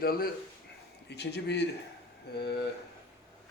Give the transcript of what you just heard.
İkinci bir.